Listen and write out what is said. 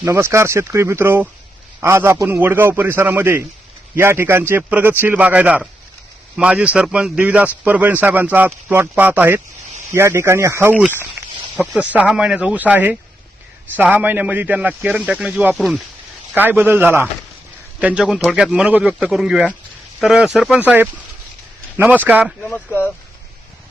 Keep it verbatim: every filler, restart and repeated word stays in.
नमस्कार शेतकरी मित्रो, आज आपण वडगाव परिसरामध्ये या ठिकाणचे प्रगतशील बागायदार माजी सरपंच देवीदास परभणी साहेबांचा प्लॉट पाहत आहेत. या ठिकाणी हा ऊस फक्त सहा महिन्याचा ऊस आहे. सहा महिन्यामध्ये त्यांना केरन टेक्नॉलॉजी वापरून काय बदल झाला, त्यांच्याकडून थोडक्यात मनोगत व्यक्त करून घेऊया. तर सरपंच साहेब, नमस्कार. नमस्कार.